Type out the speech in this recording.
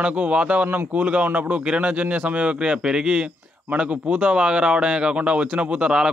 మనకు వాతావరణం కూల్గా ఉన్నప్పుడు కిరణజన్య సంయోగక్రియ పెరిగి మనకు పూత బాగా రావడమే కాకుండా వచ్చిన పూత రాల.